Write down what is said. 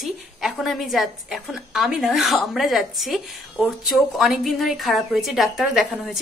এখন আমি না, আমরা যাচ্ছি। ওর চোখ অনেকদিন ধরে খারাপ হয়েছে, ডাক্তারও দেখানো হয়েছে।